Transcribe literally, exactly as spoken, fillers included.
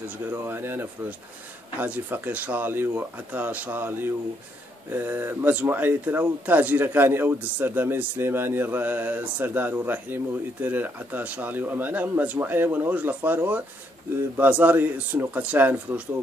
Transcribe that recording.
جگەرەوانیانە فرۆشت، حاجی فەقێ شاڵی و عەتا شاڵی و مەجموعەی تر ئەو تاجیرەکانی ئەو سەردەمەی سلێمانی، سەردار و ڕەحیم و ئیتر عەتا شاڵی و ئەمانە، ئەم مەجموعەیە بوونەوەش لە خوارەوە بازاڕی سنوقە چایان فرۆشتەوە.